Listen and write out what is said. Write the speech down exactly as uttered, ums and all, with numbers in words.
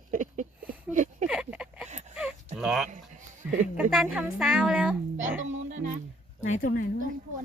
เนาะ กัปตันทำซาวแล้ว ไปตรงนู้นด้วยนะ ไหนตรงไหนนู้น ตรง